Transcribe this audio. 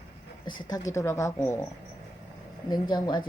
세탁기 돌아가고 냉장고 아직.